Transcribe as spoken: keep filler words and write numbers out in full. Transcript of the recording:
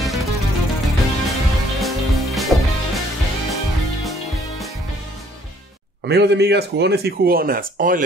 Amigos y amigas, jugones y jugonas, hoy les